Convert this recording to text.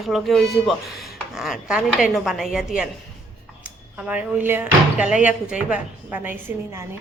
লগে হয়ে যাব। আর টানি টাইনও বানাইয়া দিয়ান, আমার হইলে বিকালে ইয়া খুঁজাইবা বানাইছি নি নানি।